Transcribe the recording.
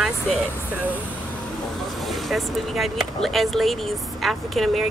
Mindset. So that's what we got to be as ladies, African American.